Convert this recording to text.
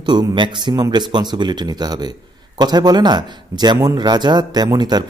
Maximum responsibility নিতে হবে। কথায় বলে না, যেমন রাজা তেমনই তার।